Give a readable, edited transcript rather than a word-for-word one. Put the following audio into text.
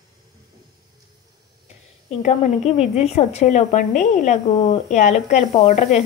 ఇంకా మనకి విజిల్స్ వచ్చేలోపండి ఇలాగ యాలక్కాయలు పౌడర్ చేసి.